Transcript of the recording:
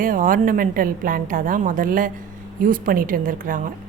Ornamental பிளான்ட்டாக தான் முதல்ல use பண்ணிகிட்டு இருந்திருக்கிறாங்க.